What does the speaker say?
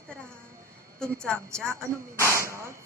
राहा. तुमचं आमच्या अनुमी ब्लॉग.